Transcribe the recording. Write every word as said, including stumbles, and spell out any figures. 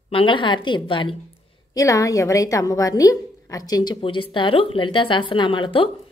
మంగళహారతి ఇవ్వాలి. ఇలా ఎవరైతే అమ్మవారిని అర్చించి పూజిస్తారో లలితా సహస్రనామాలతో.